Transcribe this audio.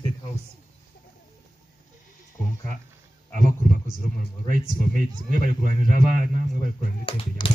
State House. Konka abakuru bakozire omurimo. Rights for Maids, mwebare kurwanirira abaana, mwebare kurwanirira eidembe ry'abaana.